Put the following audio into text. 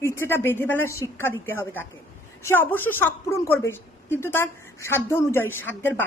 ইচ্ছেটা বেঁধে ফেলার শিক্ষা দিতে হবে তাকে। সে অবশ্যই শখ পূরণ করবে, কিন্তু তার সাধ্য অনুযায়ী, সাধ্যের।